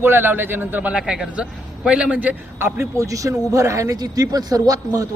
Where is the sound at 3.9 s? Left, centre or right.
Right.